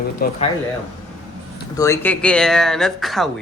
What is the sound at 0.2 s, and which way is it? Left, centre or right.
Speech, left.